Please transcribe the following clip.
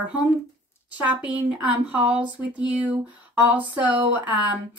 Home shopping hauls with you. Also,